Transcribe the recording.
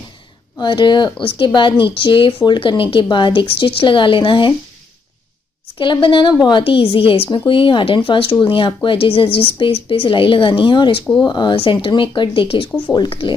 और उसके बाद नीचे फोल्ड करने के बाद एक स्टिच लगा लेना है। स्कैलप बनाना बहुत ही इजी है, इसमें कोई hard and fast rule नहीं है। आपको एजेस एजेस पे इस पे सिलाई लगानी है और इसको सेंटर में कट देके इसको फोल्ड कर लेना।